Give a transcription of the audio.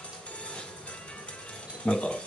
なんか。